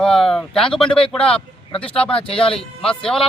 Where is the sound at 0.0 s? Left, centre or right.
Centre.